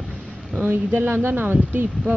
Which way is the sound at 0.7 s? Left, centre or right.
Right.